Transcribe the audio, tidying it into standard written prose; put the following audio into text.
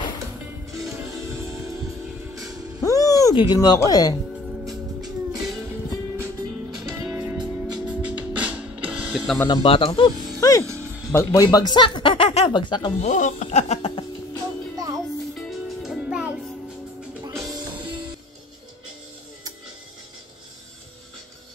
Gigil mo ako eh. Cute naman ng batang to. Ay, boy bagsak. Bagsak ang buhok. Bye. Bye.